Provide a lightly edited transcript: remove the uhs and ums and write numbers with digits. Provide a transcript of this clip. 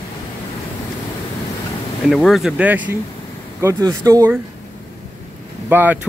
In the words of Dashie, go to the store, buy a